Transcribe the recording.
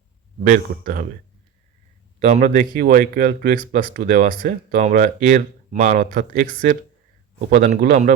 বের করতে হবে। তো আমরা দেখি y equal 2x plus 2 দেওয়া আছে। তো আমরা এর মান অর্থাৎ এক্সের উপাদানগুলো আমরা